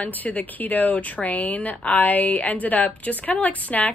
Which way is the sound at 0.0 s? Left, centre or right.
Left.